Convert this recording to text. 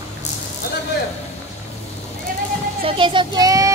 It's okay, it's okay.